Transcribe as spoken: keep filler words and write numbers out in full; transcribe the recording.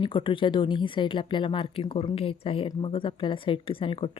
आणि कटोरीच्या दोन्हीही साईडला आपल्याला मार्किंग करून घ्यायचं आहे आणि मगच आपल्याला साईड पीस आणि कटोरी.